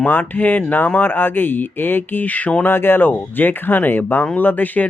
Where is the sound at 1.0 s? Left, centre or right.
Left.